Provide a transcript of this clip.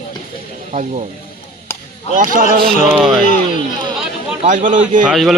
First ball, অসাধারণ। ছয়। First ball wicket. First ball.